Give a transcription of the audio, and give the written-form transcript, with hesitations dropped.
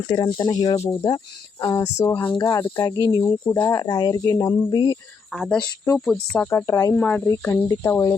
ಅಂತಲೇ ಹೇಳ್ಬೋದು. ಸೊ ಹಂಗೆ ಅದಕ್ಕಾಗಿ ನೀವು ಕೂಡ ರಾಯರಿಗೆ ನಂಬಿ ಆದಷ್ಟು ಪೂಜ್ಸೋಕೆ ಟ್ರೈ ಮಾಡಿರಿ, ಖಂಡಿತ ಒಳ್ಳೆಯದು.